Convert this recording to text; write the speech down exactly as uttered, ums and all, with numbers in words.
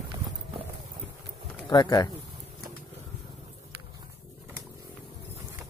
Trek ya.